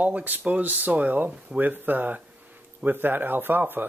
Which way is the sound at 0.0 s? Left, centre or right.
Right.